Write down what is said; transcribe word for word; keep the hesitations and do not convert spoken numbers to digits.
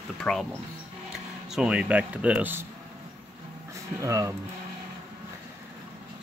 The problem. So anyway, back to this. Um,